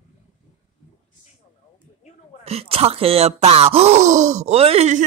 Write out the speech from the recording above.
I don't know, but you know what I'm talking about. What is